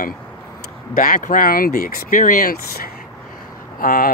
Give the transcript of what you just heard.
background, the experience.